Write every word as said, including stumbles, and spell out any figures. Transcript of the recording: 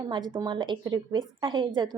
माझी तुम्हाला एक रिक्वेस्ट आहे, जर.